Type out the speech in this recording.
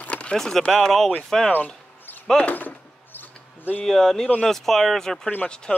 This is about all we found, but the needle nose pliers are pretty much